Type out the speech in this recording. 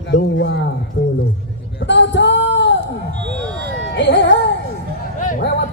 20. Penonton. Hey hey hey. Lewat.